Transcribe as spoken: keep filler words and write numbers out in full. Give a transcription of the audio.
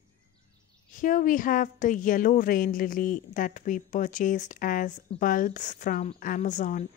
Here we have the yellow rain lily that we purchased as bulbs from Amazon.